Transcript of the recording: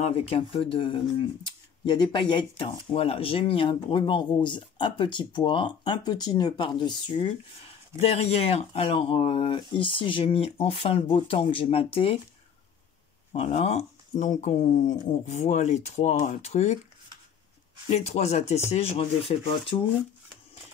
Avec un peu de... Il y a des paillettes. Voilà, j'ai mis un ruban rose à petits pois, un petit nœud par-dessus. Derrière, alors ici, j'ai mis enfin le beau temps que j'ai maté. Voilà, donc on revoit les trois trucs. Les trois ATC, je ne redéfais pas tout.